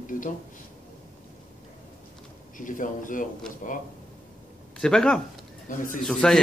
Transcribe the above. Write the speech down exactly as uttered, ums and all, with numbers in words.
De temps. Si je le fais à onze heures ou quoi, c'est pas grave. C'est pas grave. Non, mais c'est, Sur ça, il y a